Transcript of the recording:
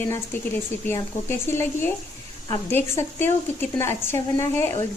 नाश्ते की रेसिपी आपको कैसी लगी है, आप देख सकते हो कि कितना अच्छा बना है और।